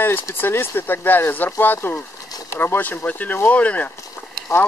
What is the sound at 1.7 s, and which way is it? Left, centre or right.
Speech, left.